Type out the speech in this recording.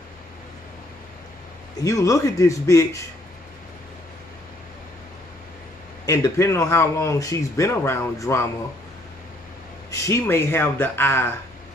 You look at this bitch, and depending on how long she's been around drama, she may have the eye.